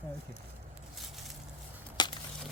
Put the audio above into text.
이렇게.